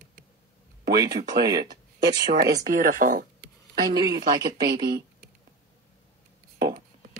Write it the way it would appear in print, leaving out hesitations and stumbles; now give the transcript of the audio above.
Way to play it. It sure is beautiful. I knew you'd like it, baby.